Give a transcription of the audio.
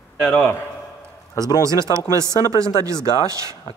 Galera, ó, as bronzinas estavam começando a apresentar desgaste.